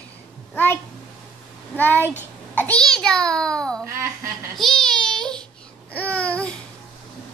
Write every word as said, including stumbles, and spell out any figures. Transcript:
Like, like a needle. He. Uh.